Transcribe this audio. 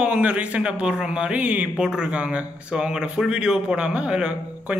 அவங்க ரீசெண்டாக போடுற மாதிரி போட்டிருக்காங்க. ஸோ அவங்களோட ஃபுல் வீடியோ போடாமல் அதில் கொஞ்சம்.